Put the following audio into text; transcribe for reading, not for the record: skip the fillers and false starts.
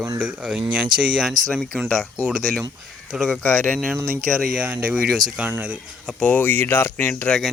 ഉണ്ട്. അത് ഞാൻ ചെയ്യാൻ ശ്രമിക്കുന്നുണ്ടാ. കൂടുതലും തുടക്കക്കാർ തന്നെയാണെന്ന് എനിക്കറിയാം എന്റെ വീഡിയോസ് കാണുന്നത്. അപ്പോൾ ഈ dark night dragon.